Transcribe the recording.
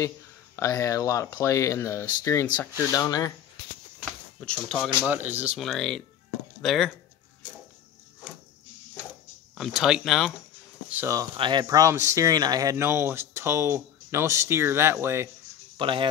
I had a lot of play in the steering sector down there, which I'm talking about is this one right there. I'm tight now, so I had problems steering. I had no toe, no steer that way, but I had